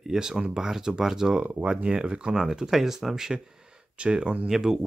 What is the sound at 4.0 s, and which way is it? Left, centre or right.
Speech, right.